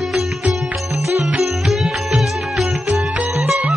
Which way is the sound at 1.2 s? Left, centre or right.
Centre.